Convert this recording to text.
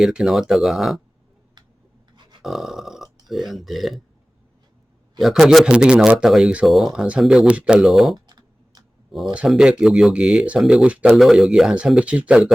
이렇게 나왔다가 왜 안 돼? 약하게 반등이 나왔다가 여기서 한 350달러, 300 여기 350달러, 여기 한 370달러.